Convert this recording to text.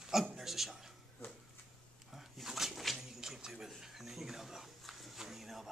Oh, there's the shot. Huh? You can kick, and then you can kick too with it, and then you can elbow. And you can elbow.